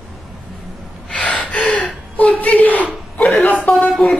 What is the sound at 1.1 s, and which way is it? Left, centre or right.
Gasp, left.